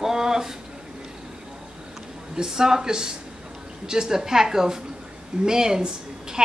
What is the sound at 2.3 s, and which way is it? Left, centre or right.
Speech, centre.